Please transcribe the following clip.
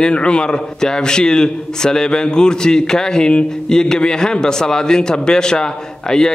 Cumar Dahabshiil, Saleebaan Guurti, Kaahin iyo gebi ahaanba salaadiinta beesha ayaa.